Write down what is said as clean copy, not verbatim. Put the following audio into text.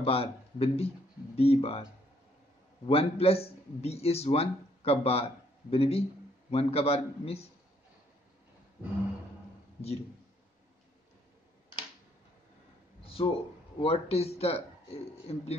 Bar will be B bar. 1 plus B is 1 का bar will be 1 का bar means 0. So what is the implement?